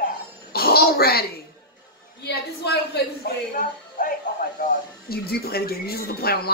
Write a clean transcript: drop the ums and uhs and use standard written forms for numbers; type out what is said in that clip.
Already! Yeah, this is why I don't play this game. Hey, oh my god. You do play the game, you just have to play online.